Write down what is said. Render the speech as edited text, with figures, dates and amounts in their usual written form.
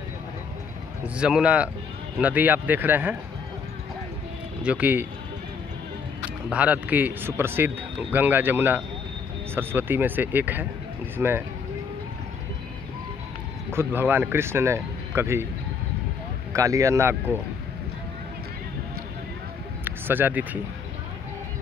जमुना नदी आप देख रहे हैं, जो कि भारत की सुप्रसिद्ध गंगा जमुना सरस्वती में से एक है, जिसमें खुद भगवान कृष्ण ने कभी कालिया नाग को सजा दी थी।